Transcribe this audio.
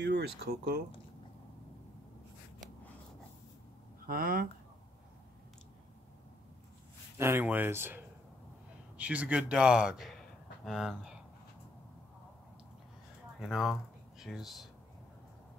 Yours, Coco? Huh? Anyways, she's a good dog, and you know, she's